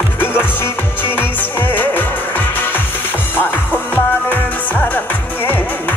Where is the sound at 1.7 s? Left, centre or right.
Left.